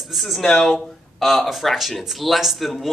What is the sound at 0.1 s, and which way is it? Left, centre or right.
Speech, centre.